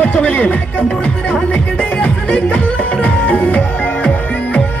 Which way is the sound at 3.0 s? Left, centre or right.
Left.